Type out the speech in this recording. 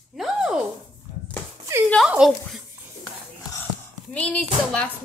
No! No! Me needs the last.